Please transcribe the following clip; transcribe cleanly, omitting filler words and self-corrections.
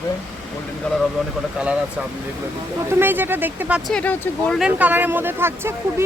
Golden colour হবে, অনেক কটা কালার আছে, আপনি যেগুলো প্রথমেই যেটা দেখতে পাচ্ছি এটা হচ্ছে গোল্ডেন কালারের মধ্যে থাকছে, খুবই।